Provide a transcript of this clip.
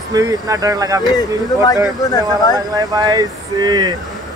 इसमें भी इतना डर लगा, इसमें भी बहुत डर वाला लग रहा है भाई।